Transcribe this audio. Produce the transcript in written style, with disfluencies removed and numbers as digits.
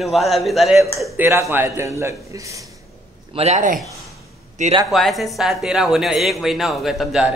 बाद अभी साले 13 को आए थे हम लोग। मजा आ रहा है। 13 को आए थे, 13.5 होने एक महीना हो गया तब जा रहे।